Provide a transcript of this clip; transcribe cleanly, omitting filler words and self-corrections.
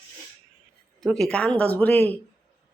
তুই কি কান্দস বুড়ি?